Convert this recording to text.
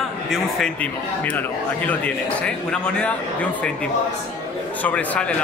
De un céntimo, míralo, aquí lo tienes, ¿eh? Una moneda de un céntimo. Sobresale la